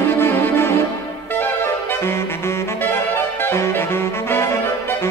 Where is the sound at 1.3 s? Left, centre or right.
Left.